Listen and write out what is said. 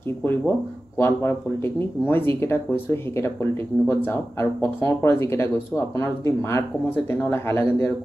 কি কৰিব? গোৱালপাৰা পলিটেকনিক, মই যিকেইটা কৈছোঁ সেইকেইটা পলিটেকনিকত যাওক। আৰু প্ৰথমৰ পৰা যিকেইটা কৈছোঁ, আপোনাৰ যদি মাৰ্ক কম আছে, তেনেহ'লে হাইলাকান্দি আৰু।